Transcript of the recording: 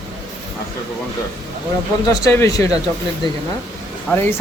850। ওরা 50টাই বেশি, এটা চকলেট দেখে না। আর এই।